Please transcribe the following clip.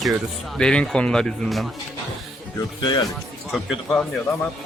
Yiyoruz. Derin konular yüzünden. Göksu'ya geldik. Çok kötü falan diyordu ama.